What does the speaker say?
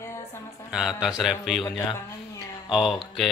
Ya, sama-sama. Atas reviewnya. Oke.